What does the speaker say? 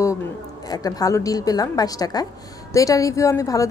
একটা ভালো ডিল পেলাম 22 টাকায়। তো এটা রিভিউ আমি ভালো।